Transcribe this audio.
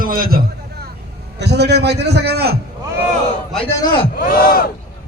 समाजाचा. कशासाठी आहे माहिती आहे ना सगळ्यांना? माहिती आहे ना?